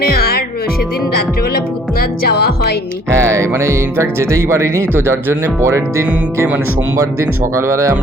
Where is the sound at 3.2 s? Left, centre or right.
Right.